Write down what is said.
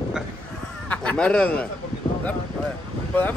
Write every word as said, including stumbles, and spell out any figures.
Amárrala. Pues.